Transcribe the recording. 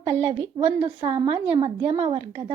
ಪಲ್ಲವಿ ಒಂದು ಸಾಮಾನ್ಯ ಮಧ್ಯಮ ವರ್ಗದ.